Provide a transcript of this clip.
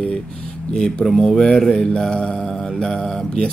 promover la ampliación.